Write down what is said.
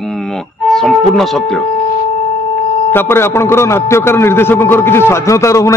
ସମ୍ପୂର୍ଣ୍ଣ ସତ୍ୟ। ତାପରେ ଆପଣଙ୍କର ନାଟ୍ୟକାର ନିର୍ଦ୍ଦେଶକଙ୍କର କିଛି ସ୍ୱାଧୀନତା ରହୁନାହିଁ।